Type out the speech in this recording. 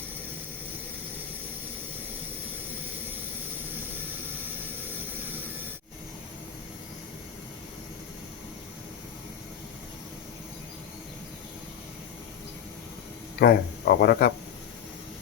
ออกมาแล้วครับ